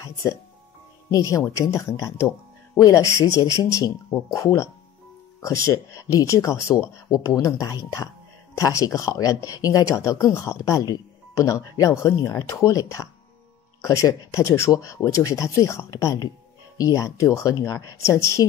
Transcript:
孩子。那天我真的很感动，为了石杰的深情，我哭了。可是理智告诉我，我不能答应他，他是一个好人，应该找到更好的伴侣，不能让我和女儿拖累他。可是他却说我就是他最好的伴侣，依然对我和女儿像亲。